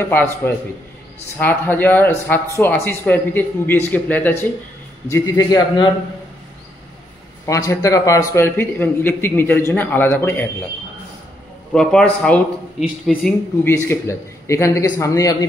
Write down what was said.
Per square feet. 7780 square ফিটে 2 BHK flat আছে, যেটি থেকে আপনার 5000 টাকা per square feet এবং ইলেকট্রিক মিটারের জন্য আলাদা করে 1 lakh. Proper south east facing 2 BHK flat. এখান থেকে সামনেই আপনি।